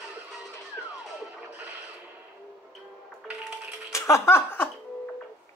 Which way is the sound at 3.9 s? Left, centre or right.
Left.